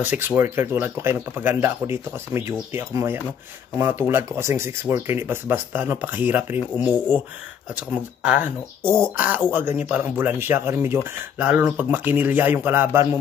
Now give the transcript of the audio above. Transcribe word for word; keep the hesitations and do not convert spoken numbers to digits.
Sex worker tulad ko, kaya nagpapaganda ako dito kasi may duty ako mamaya, no. Ang mga tulad ko kasing sex worker, hindi basta-basta, no, pakahirap rin yung umuo at saka mag, ah, no, o, ah, o, ah, ganyan, parang ambulansya ka rin medyo, lalo no pag makinilya yung kalaban mo.